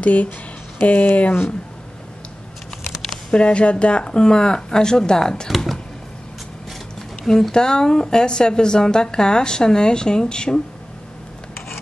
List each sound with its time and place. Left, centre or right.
0.0 s speech: left
3.3 s speech: left
7.0 s speech: centre